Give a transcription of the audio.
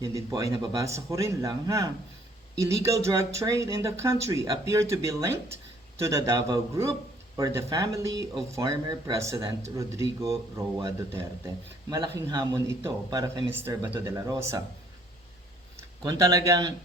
Yun din po ay nababasa ko rin lang ha. Illegal drug trade in the country appear to be linked to the Davao Group or the family of former President Rodrigo Roa Duterte. Malaking hamon ito para kay Mr. Bato de la Rosa. Kung talagang